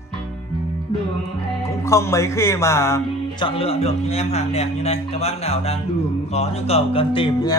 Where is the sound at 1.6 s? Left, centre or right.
Centre.